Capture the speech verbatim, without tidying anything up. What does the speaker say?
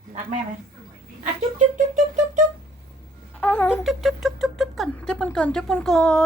รักแม่ไหม อ่ะจุ๊บจุ๊บจุ๊บจุ๊บจุ๊บจุ๊บ จุ๊บจุ๊บจุ๊บจุ๊บจุ๊บจุ๊บกันจุ๊บกันก่อนจุ๊บกันก่อน.